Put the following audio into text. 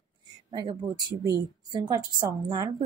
ไมกาบูทีวีสูงกว่า 12 ล้านวิว